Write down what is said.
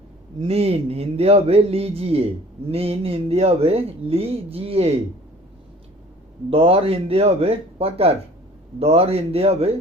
নিন হিন্দি হবে লিজিয়ে, নিন হিন্দি হবে লিজিয়ে। দর হিন্দি হবে পাকার, দর হিন্দি হবে।